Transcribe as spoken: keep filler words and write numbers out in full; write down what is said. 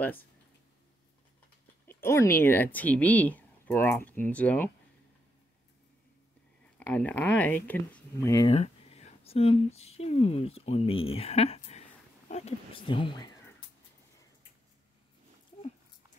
But or need a T V for often so. And I can wear some shoes on me. I can still wear.